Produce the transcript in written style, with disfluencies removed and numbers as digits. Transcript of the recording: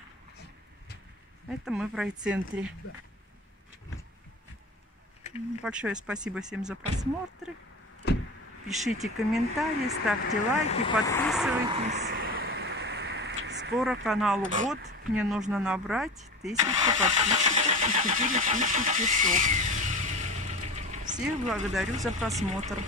Это мы в райцентре. Большое спасибо всем за просмотр. Пишите комментарии, ставьте лайки, подписывайтесь. Скоро каналу год. Мне нужно набрать 1000 подписчиков и 4000 часов. Всех благодарю за просмотр.